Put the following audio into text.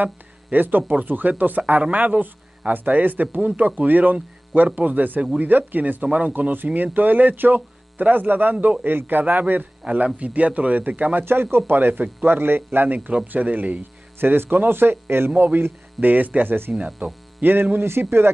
Esto por sujetos armados. Hasta este punto acudieron cuerpos de seguridad quienes tomaron conocimiento del hecho, trasladando el cadáver al anfiteatro de Tecamachalco para efectuarle la necropsia de ley. Se desconoce el móvil de este asesinato. Y en el municipio de